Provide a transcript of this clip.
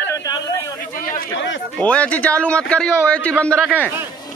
OHE चालू मत करियो, OHE बंद रखें।